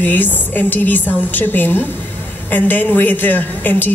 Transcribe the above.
MTV Sound Trippin', and then with MTV.